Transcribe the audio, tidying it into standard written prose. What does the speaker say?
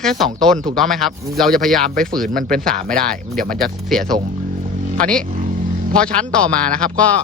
ค่2ต้นถูกต้องไหมครับ เราจะพยายามไปฝืนมันเป็น3ไม่ได้ เดี๋ยวมันจะเสียทรง คราวนี้ พอชั้นต่อมานะครับ ก็